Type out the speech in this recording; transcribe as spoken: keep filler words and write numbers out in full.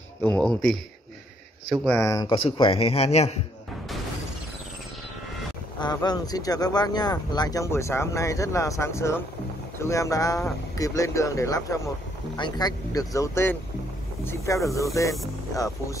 Ủng hộ công ty. Chúc uh, có sức khỏe hay hát nhá. À, vâng, xin chào các bác nhá. Lại trong buổi sáng hôm nay rất là sáng sớm, chúng em đã kịp lên đường để lắp cho một anh khách được giấu tên, xin phép được giấu tên ở Phú.